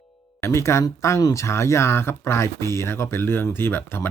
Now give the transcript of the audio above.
มีการตั้งฉายาครับปลายปีนะก็เป็นเรื่องที่แบบธรรม